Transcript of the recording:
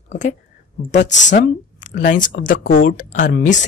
Okay, but some lines of the code are missing.